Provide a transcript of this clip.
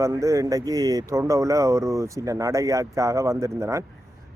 வந்து இன்றைக்கு டொரண்டோவில் ஒரு சின்ன நடையாக்காக வந்திருந்தேன் நான்.